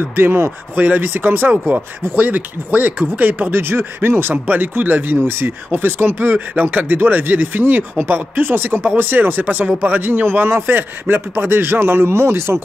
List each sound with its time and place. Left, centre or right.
0.1 s speech: right